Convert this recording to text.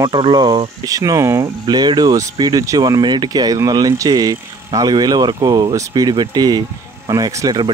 మోటార్లో machine blade speed వచ్చి 1 మినిట్కి 500 నుంచి 4000 వరకు స్పీడ్ పెట్టి మనం ఎక్సలేటర్.